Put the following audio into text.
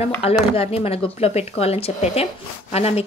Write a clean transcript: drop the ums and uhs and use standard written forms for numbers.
అల్లుడు గారిని మన గుప్పిలో పెట్టుకోవాలని చెప్పైతే అనామిక.